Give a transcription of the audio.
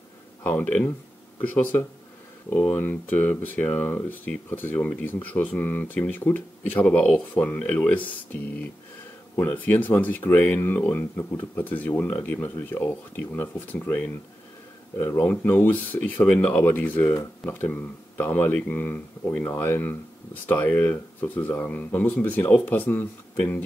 H&N Geschosse und bisher ist die Präzision mit diesen Geschossen ziemlich gut. Ich habe aber auch von LOS die 124 Grain und eine gute Präzision ergeben natürlich auch die 115 Grain Round Nose. Ich verwende aber diese nach dem damaligen originalen Style sozusagen. Man muss ein bisschen aufpassen, wenn